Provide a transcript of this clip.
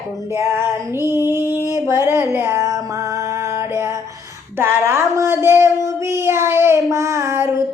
कुंड्यांनी भरल्या माड्या. दारामध्ये उभी आहे मारुती.